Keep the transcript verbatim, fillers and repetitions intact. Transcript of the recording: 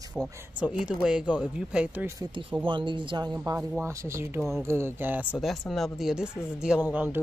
For. So either way it go, if you pay three fifty for one of these giant body washes, you're doing good, guys. So that's another deal. This is a deal I'm gonna do.